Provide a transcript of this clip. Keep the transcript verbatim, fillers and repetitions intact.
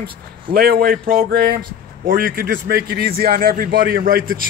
Layaway programs, or you can just make it easy on everybody and write the check.